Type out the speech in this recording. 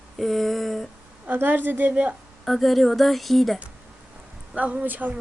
Agarzede ve Agario'da hile. Lafımı çalma.